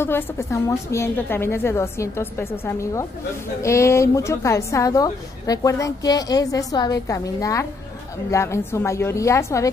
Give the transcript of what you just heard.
Todo esto que estamos viendo también es de 200 pesos, amigos. Hay mucho calzado. Recuerden que es de Suave Caminar, en su mayoría Suave.